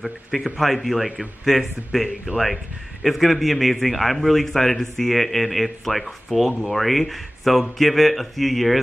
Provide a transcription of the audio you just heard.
They could probably be like this big. Like, it's gonna be amazing. I'm really excited to see it in its like full glory. So give it a few years.